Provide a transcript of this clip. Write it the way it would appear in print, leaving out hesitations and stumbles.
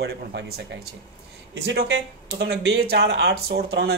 વડે પણ ભાગી શકાય છે. Is it okay? તો તમને 2, 4, 8, 16, 3.